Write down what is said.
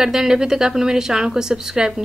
कर दें। अभी तक आपने मेरे चैनल को सब्सक्राइब।